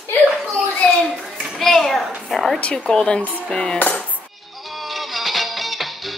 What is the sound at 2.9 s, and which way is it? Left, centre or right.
Cutlery, left.